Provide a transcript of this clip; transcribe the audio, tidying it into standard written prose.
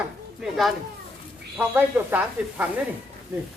นี่อาจารย์ทำไว้เกือบ30 ถังนี่